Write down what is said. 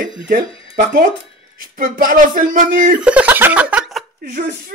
Nickel. Par contre, je peux pas lancer le menu. Je suis